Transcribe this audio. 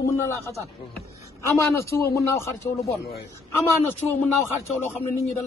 Mën na laa xasaat, amaana suba mën naa waxaat ci yow lu bon, amaana suba mën naa waxaat ci yow loo xam ne nit ñi da.